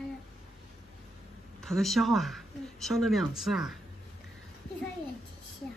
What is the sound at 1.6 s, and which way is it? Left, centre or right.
Speech, centre.